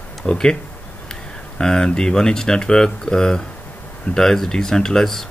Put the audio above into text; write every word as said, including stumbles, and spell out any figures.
Okay, and the one inch network uh, entires decentralized.